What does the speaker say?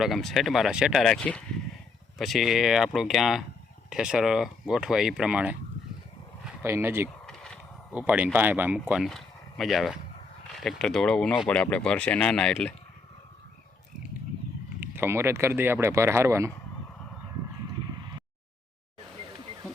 થોડાક આમ સેટ મારા સેટા રાખી, પછી આપણું ક્યાં ઠેસર ગોઠવાય એ પ્રમાણે પછી નજીક ઉપાડીને પાસે પાસે મૂકવાની મજા આવે. ટ્રેક્ટર દોડવવું ન પડે આપણે, ભરશે નાના એટલે. તો મુહૂર્ત કરી દઈએ આપણે ભર હારવાનું.